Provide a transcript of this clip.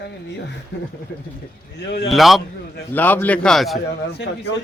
লাভ লাভ লেখা আছে।